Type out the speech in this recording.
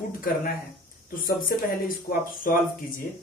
Put करना है तो सबसे पहले इसको आप सॉल्व कीजिए।